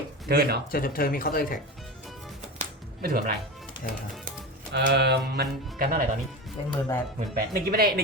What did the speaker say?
Turn เหรอ เชิญจบ turn มี counter attack ไม่ถืออะไร เออครับ มันกันเท่าไหร่ตอนนี้ เป็น18,000 18,000เมื่อกี้ไม่ได้